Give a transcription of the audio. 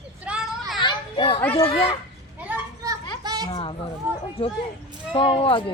એ અજો ક્યાં? હા, બરોબર. જો કે 100 હોવા જોઈએ.